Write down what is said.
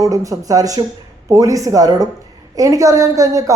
സംസാരിച്ചു, പോലീസുകാരോടും. എനിക്കറിയാൻ കഴിഞ്ഞ.